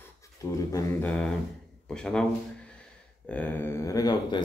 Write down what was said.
który będę posiadał. Regał tutaj.